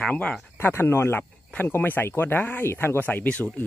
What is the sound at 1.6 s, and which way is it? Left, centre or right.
Speech, left.